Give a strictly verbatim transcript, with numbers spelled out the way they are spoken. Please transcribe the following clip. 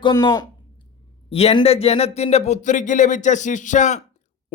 ക്കുന്നു. എന്റെ ജനത്തിന്റെ പുത്രിക്ക് ലഭിച്ച ശിക്ഷ.